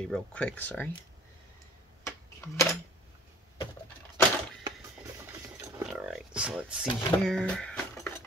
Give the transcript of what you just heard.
Real quick, sorry. Okay. Alright, so let's see here.